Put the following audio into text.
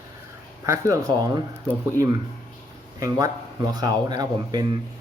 พระเครื่องของหลวงปู่อิม แห่งวัดหัวเขานะครับผมเป็น